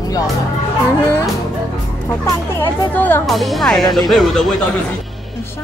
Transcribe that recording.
嗯哼，好淡定哎，这桌人好厉害哎。陈佩如的味道就是。